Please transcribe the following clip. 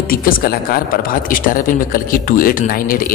दिग्गज कलाकार Prabhas starrer film कल्कि 2898